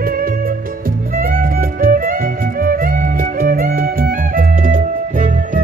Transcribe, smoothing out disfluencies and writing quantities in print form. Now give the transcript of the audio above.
(no speech)